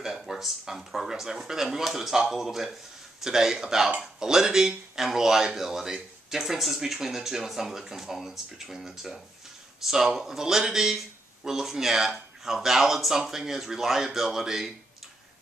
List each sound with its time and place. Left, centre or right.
0.0 s speech: centre